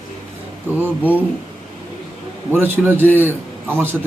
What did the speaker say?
তো বউ বলেছিল যে আমার সাথে।